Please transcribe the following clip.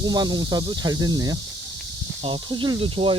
고구마 농사도 잘 됐네요. 토질도 좋아요.